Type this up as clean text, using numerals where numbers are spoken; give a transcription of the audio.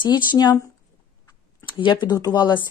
Січня я підготувала.